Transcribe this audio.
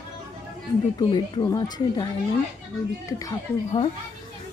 দুটো বেডরুম আছে, ডাইনিং, ওই দিকটা ঠাকুর ঘর।